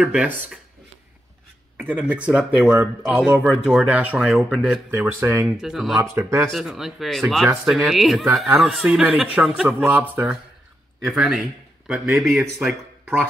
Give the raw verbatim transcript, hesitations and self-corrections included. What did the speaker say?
Bisque. I'm gonna mix it up. They were all over DoorDash when I opened it. They were saying the look, lobster bisque. Doesn't look very suggesting it. It I don't see many chunks of lobster, if any, but maybe it's like processed.